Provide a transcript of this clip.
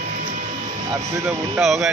अब भी तो बुढ़ा हो गए।